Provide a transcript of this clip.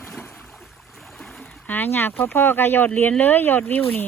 หายากพอๆ กับยอดเหรียญเลย ยอดวิวนี่